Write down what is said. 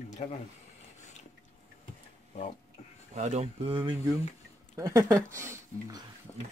Well done, Birmingham.